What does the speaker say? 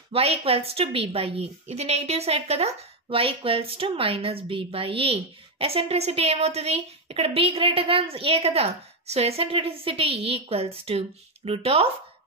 Y equals to b by e. ఇది negative side కదా, y equals to minus b by e. Eccentricity ఏమవుతుంది? ఇక్కడ B greater than ఏ కదా, so eccentricity equals to root of